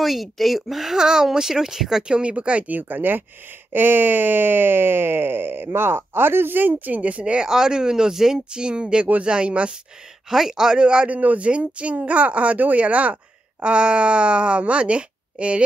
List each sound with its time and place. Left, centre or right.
0.0 s speech: centre; by 7.3 s right
7.3 s speech: centre
10.3 s speech: centre